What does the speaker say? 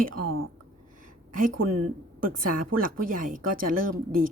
ออก ให้คุณปรึกษาผู้หลักผู้ใหญ่ก็จะเริ่มดี